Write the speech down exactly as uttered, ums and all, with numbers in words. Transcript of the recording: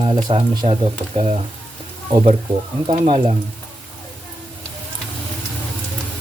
Malasahan masyado pagka overcook. Yung tama lang.